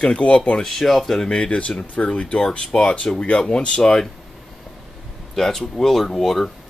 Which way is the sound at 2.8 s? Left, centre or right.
Left.